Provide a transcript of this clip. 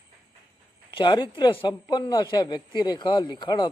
चारित्र्य संपन्न अशा व्यक्तिरेखा लिखाणात.